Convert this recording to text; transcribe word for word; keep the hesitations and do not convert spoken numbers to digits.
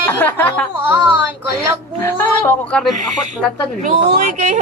Ay, kalagot. Ako ka rin ako kanta. Uy, kay.